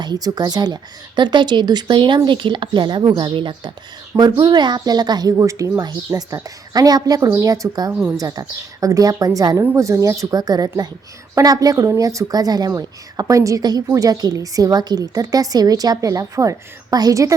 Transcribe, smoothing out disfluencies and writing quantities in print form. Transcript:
काही चुका झाल्या तर त्याचे दुष्परिणाम देखील आपल्याला भोगावे लागतात. भरपूर वेळा आपल्याला काही गोष्टी माहीत नसतात आणि आपल्याकडून या चुका होऊन जातात. अगदी आपण जाणून बुजून या चुका करत नाही, पण आपल्याकडून या चुका झाल्यामुळे आपण जी काही पूजा केली, सेवा केली तर त्या सेवेचे आपल्याला फळ पाहिजे.